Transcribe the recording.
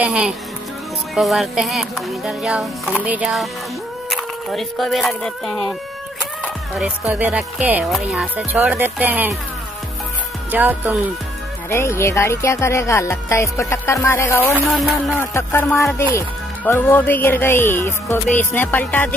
हैं, इसको भरते हैं, तुम इधर जाओ, तुम भी जाओ, और इसको भी रख देते हैं, और इसको भी रख के और यहाँ से छोड़ देते हैं, जाओ तुम। अरे ये गाड़ी क्या करेगा, लगता है इसको टक्कर मारेगा। ओ no no no, टक्कर मार दी और वो भी गिर गई, इसको भी इसने पलटा दी।